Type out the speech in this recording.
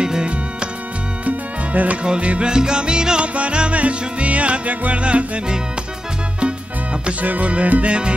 Iré. Te dejo libre el camino para ver si un día te acuerdas de mí, aunque se burlen de mí.